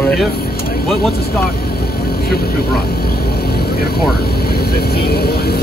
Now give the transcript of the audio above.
What's a stock Super Coupe run in a corner? 15.1.